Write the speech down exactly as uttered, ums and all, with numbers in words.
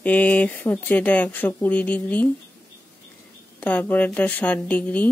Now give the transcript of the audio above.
F হচ্ছে এটা একশো কুড়ি ডিগ্রি, তারপর এটা ষাট ডিগ্রি।